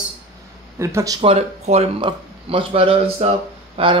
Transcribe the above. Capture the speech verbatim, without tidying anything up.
And the picture quality, quality much better and stuff. I